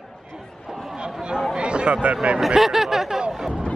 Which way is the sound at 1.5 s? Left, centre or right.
Right.